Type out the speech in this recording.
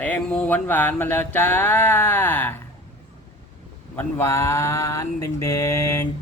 ตงโมหวานๆมาแล้วจ้า หวานๆแดงๆ